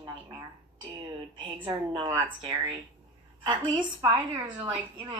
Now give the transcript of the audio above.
Nightmare. Dude, pigs are not scary. At least spiders are like, you know.